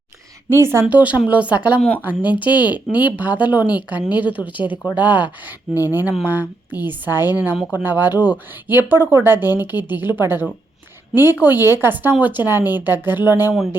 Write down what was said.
నీ సంతోషంలో సకలము అందించి నీ బాధలో నీ కన్నీరు తుడిచేది కూడా నేనేనమ్మా. ఈ సాయిని నమ్ముకున్న వారు ఎప్పుడు కూడా దేనికి దిగులు పడరు. నీకు ఏ కష్టం వచ్చినా నీ దగ్గరలోనే ఉండి.